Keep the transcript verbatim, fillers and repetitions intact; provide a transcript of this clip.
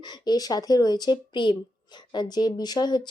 এর সাথে রয়েছে প্রেম, যে বিষয় হচ্ছে।